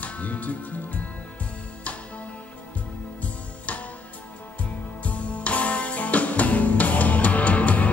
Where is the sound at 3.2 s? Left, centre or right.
Left.